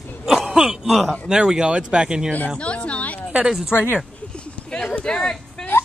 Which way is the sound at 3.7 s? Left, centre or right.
Left.